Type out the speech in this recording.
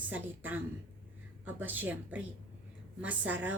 Salitang. Aba syempre, masarap.